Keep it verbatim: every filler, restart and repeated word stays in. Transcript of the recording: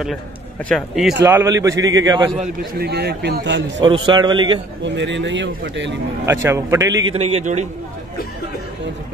अच्छा, इस लाल वाली बछड़ी के क्या पैसे? वाली बछड़ी के एक पैंतालीस। और उस साइड वाली के? वो मेरी नहीं है, वो पटेली में। अच्छा, वो पटेली कितने की है जोड़ी?